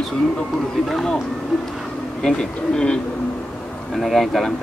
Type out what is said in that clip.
Sunu da kulu fi demo. Tintin. Ana gayin kalam.